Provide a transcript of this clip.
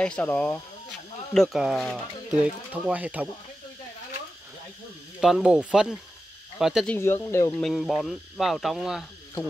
Sau đó được tưới thông qua hệ thống. Toàn bộ phân và chất dinh dưỡng đều mình bón vào trong thùng.